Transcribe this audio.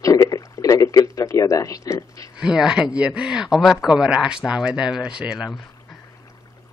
Csinálunk egy külön kiadást. Ja, egy ilyen, a webkamerásnál majd elmesélem.